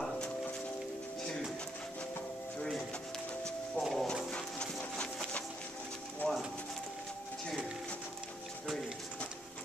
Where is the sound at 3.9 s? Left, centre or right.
Centre.